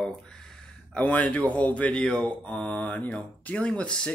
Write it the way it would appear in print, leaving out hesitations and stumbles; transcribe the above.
I wanted to do a whole video on, you know, dealing with sick